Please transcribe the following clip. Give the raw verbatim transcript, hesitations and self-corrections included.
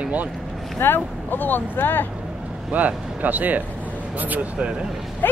One. No, other one's there. Where? Can't see it. Why do they stay there?